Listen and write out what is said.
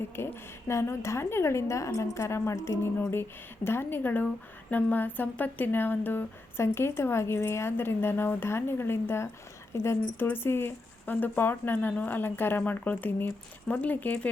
ಅದಕ್ಕೆ ನಾನು ಧಾನ್ಯಗಳಿಂದ ಅಲಂಕಾರ ಮಾಡ್ತೀನಿ ನೋಡಿ. ಧಾನ್ಯಗಳು ನಮ್ಮ ಸಂಪತ್ತಿನ ಒಂದು ಸಂಕೇತವಾಗಿವೆ. ಆದ್ದರಿಂದ ನಾವು ಧಾನ್ಯಗಳಿಂದ ಇದನ್ನು ತುಳಸಿ ಒಂದು ಪಾಟ್ನ ನಾನು ಅಲಂಕಾರ ಮಾಡ್ಕೊಳ್ತೀನಿ. ಮೊದಲಿಗೆ.